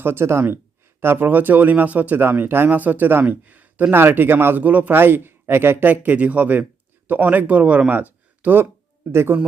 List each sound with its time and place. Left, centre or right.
0.0 s a man's voice: right
7.9 s a sound: right
9.1 s speech: right